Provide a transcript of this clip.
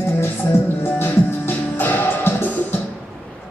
Ya saurara.